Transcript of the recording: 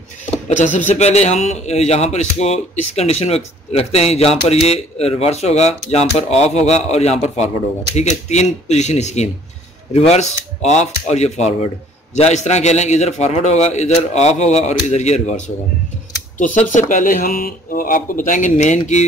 अच्छा, सबसे पहले हम यहाँ पर इसको इस कंडीशन में रखते हैं जहाँ पर ये रिवर्स होगा, यहाँ पर ऑफ होगा और यहाँ पर फॉरवर्ड होगा, ठीक है। तीन पोजीशन इसकी हैं, रिवर्स, ऑफ और ये फॉरवर्ड, या इस तरह कह लें इधर फॉरवर्ड होगा, इधर ऑफ होगा और इधर ये रिवर्स होगा। तो सबसे पहले हम आपको बताएंगे मेन की।